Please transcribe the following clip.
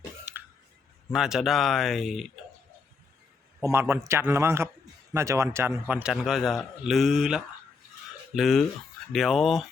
น่าจะได้ ประมาณวันจันทร์แล้วมั้งครับ น่าจะวันจันทร์วันจันทร์ก็จะรื้อแล้ว รื้อเดี๋ยว